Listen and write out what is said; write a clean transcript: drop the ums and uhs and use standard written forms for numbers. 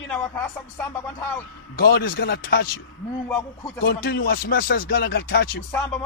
Wina wakhala asakusamba kwa nthawi. God is going to touch you. Mulungu akukhudza tsopano. Continuous message is going to touch you. Kusamba.